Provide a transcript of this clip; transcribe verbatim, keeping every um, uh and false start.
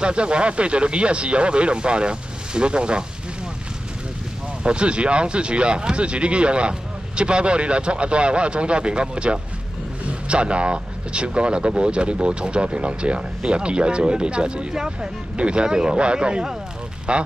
这外口八条就鱼仔是啊，我卖两百尔，你欲创啥？哦，自取啊，自取啊，自取你去用啊。一百五你来创啊大，我来创纸饼较无食，赞啊！这手工若阁无好食，你无创纸饼人食咧，你若机械做，彼袂食一。你有听到无？我来讲，啊。